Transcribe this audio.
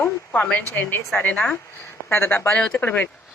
Comment చేయండి, సరేనా? పెద్ద డబ్బాలు అయితే ఇక్కడ పెట్టి.